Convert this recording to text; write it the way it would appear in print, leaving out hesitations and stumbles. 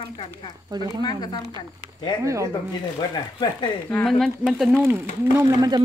ส่ำกันค่ะ ปริมาณก็ส่ำกัน แกะนี่ต้องกินให้เบิดนะ มันจะนุ่ม นุ่มแล้วมันจะ